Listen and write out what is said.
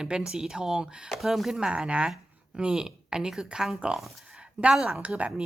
เป็นสีทองเพิ่มขึ้นมานะ นี่ อันนี้คือข้างกล่อง ด้านหลังคือแบบนี้